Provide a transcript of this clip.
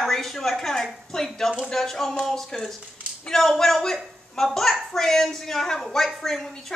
Biracial, I kind of play double Dutch almost, because, you know, when I'm with my black friends, you know, I have a white friend with me.